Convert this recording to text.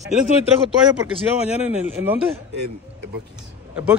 Mira, este güey trajo toalla porque se iba a bañar en el... ¿En dónde? En Buc-ee's. En.